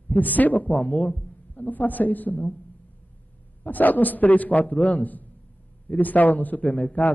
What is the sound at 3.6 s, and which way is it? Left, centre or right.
A man's voice, left.